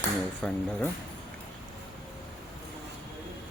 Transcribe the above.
Fender.